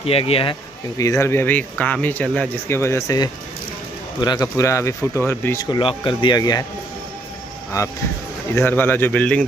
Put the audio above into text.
किया गया है, क्योंकि इधर भी अभी काम ही चल रहा है, जिसके वजह से पूरा का पूरा अभी foot over bridge को लॉक कर दिया गया है। आप इधर वाला जो बिल्डिंग।